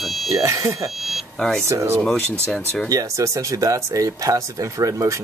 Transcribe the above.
Yeah. All right, so there's a motion sensor. Yeah, so essentially that's a passive infrared motion